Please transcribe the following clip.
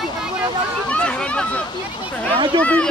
Láďo,